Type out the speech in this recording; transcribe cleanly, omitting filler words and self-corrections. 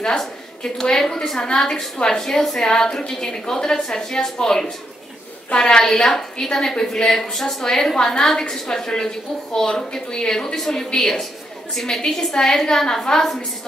Και του έργου της ανάδειξης του αρχαίου θεάτρου και γενικότερα της αρχαίας πόλης. Παράλληλα, ήταν επιβλέπουσα στο έργο ανάδειξης του αρχαιολογικού χώρου και του Ιερού της Ολυμπίας. Συμμετείχε στα έργα αναβάθμισης.